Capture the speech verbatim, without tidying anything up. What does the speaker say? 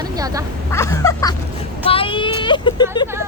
여자. Bye.